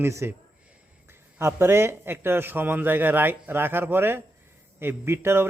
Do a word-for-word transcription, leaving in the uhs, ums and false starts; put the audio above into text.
নিচে। আপনারে একটা সমান জায়গায় রাখার পরে এই বিটটার উপরে।